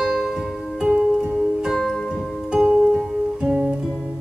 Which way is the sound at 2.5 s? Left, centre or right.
Centre.